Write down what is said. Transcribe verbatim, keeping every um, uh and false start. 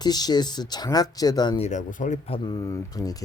티씨에스 장학재단이라고 설립한 분이.